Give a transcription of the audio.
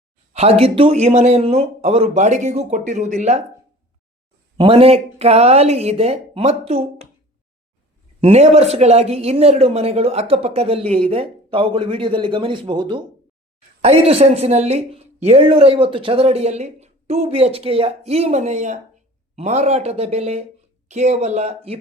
ಹಾಗಿದ್ದು ಈ ಮನೆಯನ್ನು ಅವರು ಬಾಡಿಗೆಗೂ ಕೊಟ್ಟಿರುವುದಿಲ್ಲ. ಮನೆ ಖಾಲಿ ಇದೆ ಮತ್ತು ನೇಬರ್ಸ್ಗಳಾಗಿ ಇನ್ನೆರಡು ಮನೆಗಳು ಅಕ್ಕಪಕ್ಕದಲ್ಲಿಯೇ ಇದೆ. ತಾವುಗಳು ವಿಡಿಯೋದಲ್ಲಿ ಗಮನಿಸಬಹುದು. 5 ಸೆನ್ಸಿನಲ್ಲಿ 750 ಚದರಡಿಯಲ್ಲಿ 2 BHKಯ ಈ ಮನೆಯ ಮಾರಾಟದ ಬೆಲೆ ಕೇವಲ.